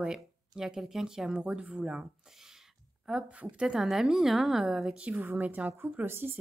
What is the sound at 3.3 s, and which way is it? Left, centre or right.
Speech, right.